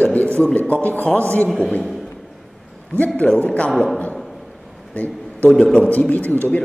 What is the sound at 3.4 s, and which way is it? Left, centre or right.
Speech, left.